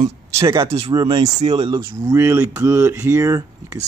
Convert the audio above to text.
Check out this rear main seal. It looks really good here. You can